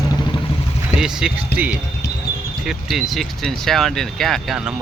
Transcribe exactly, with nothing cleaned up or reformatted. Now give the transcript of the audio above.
V sixty fifteen sixteen seventeen ક્યાં ક્યાં number.